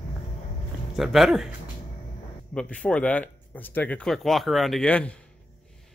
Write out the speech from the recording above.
Is that better? But before that, let's take a quick walk around again.